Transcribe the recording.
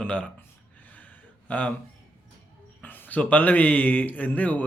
சொன்னாராம். ஸோ பல்லவி வந்து.